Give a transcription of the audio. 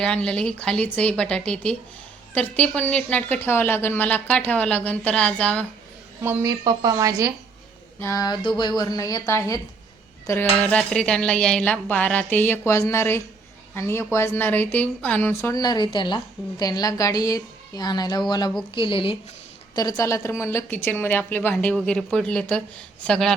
आणलेलं ही खालीच आहे बटाटे ते, तर ते पण नीटनाटकं ठेवावं लागेल मला. का ठेवावं लागेल तर आज मम्मी पप्पा माझे दुबईवरनं येत आहेत. तर रात्री त्यांना यायला 12 ते 1 वाजणार आहे आणि 1 वाजणार आहे ते आणून सोडणार आहे त्याला. त्यांना गाडी आणायला ओला बुक केलेली. तर चला तर म्हणलं किचनमध्ये आपले भांडे वगैरे पडले तर सगळा.